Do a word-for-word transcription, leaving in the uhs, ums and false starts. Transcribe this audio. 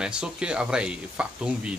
Promesso che avrei fatto un video.